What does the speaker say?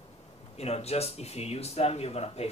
You know, just if you use them, you're gonna pay.